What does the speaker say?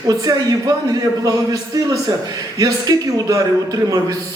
Оця Євангелія благовістилася. Я скільки ударів отримав від